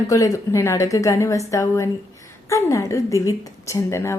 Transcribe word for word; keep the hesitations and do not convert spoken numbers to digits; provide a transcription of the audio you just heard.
అనుకోలేదు నేను అడగగానే వస్తావు అని అన్నాడు దివిత్ చందన.